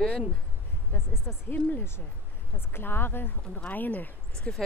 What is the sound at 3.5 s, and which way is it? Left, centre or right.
Speech, left.